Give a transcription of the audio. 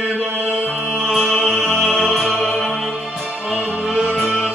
Ọ bụrụ.